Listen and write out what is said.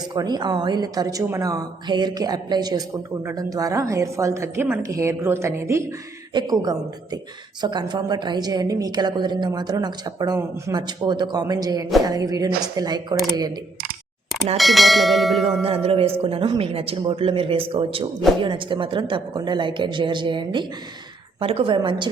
చేసుకొని ఆ ఆయిల్ తరచూ మన హెయిర్కి అప్లై చేసుకుంటూ ఉండడం ద్వారా హెయిర్ ఫాల్ తగ్గి మనకి హెయిర్ గ్రోత్ అనేది ఎక్కువగా ఉంటుంది. సో కన్ఫామ్గా ట్రై చేయండి. మీకు ఎలా కుదిరిందో మాత్రం నాకు చెప్పడం మర్చిపోవద్దు, కామెంట్ చేయండి. అలాగే వీడియో నచ్చితే లైక్ కూడా చేయండి. నాకు ఈ బాటిల్ అవైలబుల్గా ఉందని అందులో వేసుకున్నాను. మీకు నచ్చిన బాటిల్లో మీరు వేసుకోవచ్చు. వీడియో నచ్చితే మాత్రం తప్పకుండా like and share చేయండి. మరొక మంచి.